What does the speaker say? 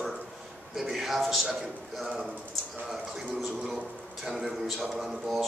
For maybe half a second, Cleveland was a little tentative when he was helping on the ball.